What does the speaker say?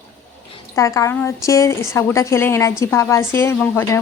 তার কারণ হচ্ছে সাবুটা খেলে এনার্জি ভাব আসে এবং হজমের।